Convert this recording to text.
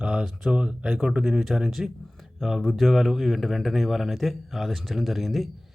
So high court దీన్ని విచారించి ఉద్యోగాలు వెంటనే ఇవ్వాలని అయితే ఆదేశించడం జరిగింది.